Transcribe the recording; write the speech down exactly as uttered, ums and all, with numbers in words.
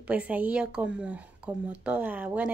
Pues ahí yo como, como toda buena.